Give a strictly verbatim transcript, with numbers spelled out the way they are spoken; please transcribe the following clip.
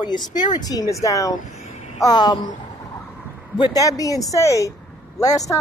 Your spirit team is down. Um, with that being said, last time.